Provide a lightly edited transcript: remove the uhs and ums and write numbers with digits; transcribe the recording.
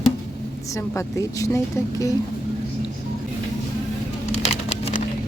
Симпатичний такий.